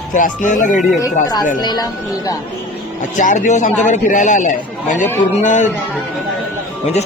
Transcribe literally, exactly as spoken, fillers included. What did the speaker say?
त्रासलेला गडी आहे, त्रासलेला. त्रासलेला मुलगा. चार दिवस आमच्याबरोबर फिरायला आलाय, म्हणजे पूर्ण म्हणजे.